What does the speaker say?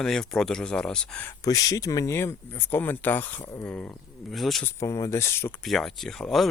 Мене є в продажу зараз. Пишіть мені в коментах, залишилось, по-моєму, десь штук 5 їх, але.